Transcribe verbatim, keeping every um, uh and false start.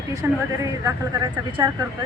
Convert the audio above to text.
Petition वगैरे दाखल करायचा विचार करतोय.